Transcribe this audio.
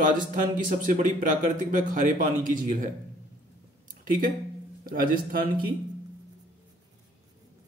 राजस्थान की सबसे बड़ी प्राकृतिक व खारे पानी की झील है। ठीक है, राजस्थान की।